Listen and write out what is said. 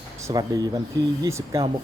สวัสดีวันที่ 29 ม